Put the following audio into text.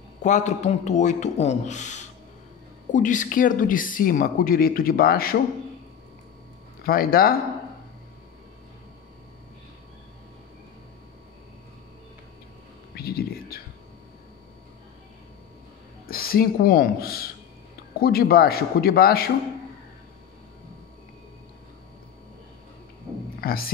4,8 ohms. Com o de esquerdo de cima, com o direito de baixo, vai dar de direito 5 ohms. Com o de baixo, com o de baixo,